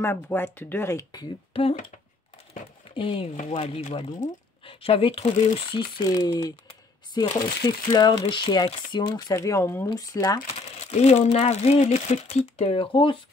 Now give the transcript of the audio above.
Ma boîte de récup. Et voilà, voilà. J'avais trouvé aussi ces fleurs de chez Action, vous savez, en mousse là. Et on avait les petites roses.